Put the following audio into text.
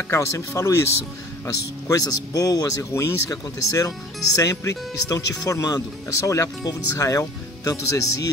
Eu sempre falo isso. As coisas boas e ruins que aconteceram sempre estão te formando. É só olhar para o povo de Israel, tantos exílios.